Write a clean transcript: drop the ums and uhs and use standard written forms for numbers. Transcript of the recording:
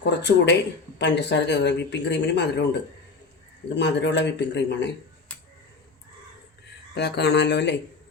കുറച്ചുകൂടെ പഞ്ചസാര ചേർക്കാം. വിപ്പിംഗ് ക്രീമിന് മധുരമുണ്ട്. ഇത് മധുരമുള്ള വിപ്പിംഗ് ക്രീമാണേ. അതാ കാണാമല്ലോ അല്ലേ?